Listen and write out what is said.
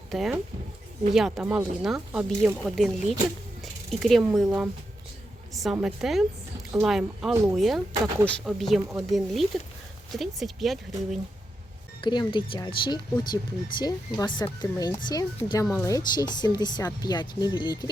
Те, м'ята малина, об'єм 1 літр і крем мило саме те, лайм алоє, також об'єм 1 літр, 35 гривень. Крем дитячий уті-путі в асортименті для малечі 75 мл.